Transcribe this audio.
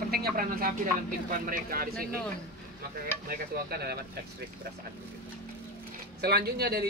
Pentingnya peranan sapi dalam kehidupan mereka di sini, maka mereka tuangkan dalam ekspresi perasaan begitu. Selanjutnya dari